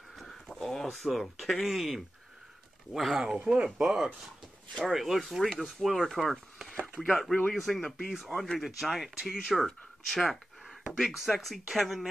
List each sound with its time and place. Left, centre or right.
0.1 s speech: centre
3.3 s speech: right
3.8 s speech: centre
8.3 s speech: centre
8.5 s speech: centre
10.0 s a sound: centre
10.9 s speech: centre